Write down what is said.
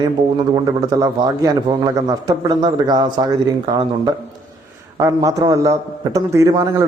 പോകുന്നത് കൊണ്ട് ഇവിടെ ചില ഭാഗ്യാനുഭവങ്ങളൊക്കെ നഷ്ടപ്പെടുന്ന ഒരു സാഹചര്യം കാണുന്നുണ്ട്. മാത്രമല്ല, പെട്ടെന്ന് തീരുമാനങ്ങൾ.